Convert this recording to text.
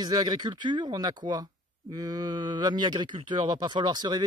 De l'agriculture, on a quoi? Amis agriculteurs, va pas falloir se réveiller.